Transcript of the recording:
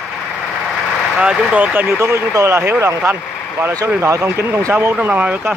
Chúng tôi kênh YouTube của chúng tôi là Hiếu Đồng Thanh, gọi là số điện thoại 09064552.